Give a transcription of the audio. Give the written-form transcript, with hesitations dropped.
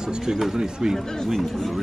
That's too good. There's only three wings.